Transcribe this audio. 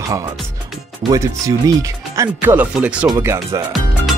Hearts with its unique and colorful extravaganza.